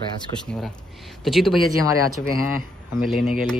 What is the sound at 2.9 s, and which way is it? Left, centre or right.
Speech, centre.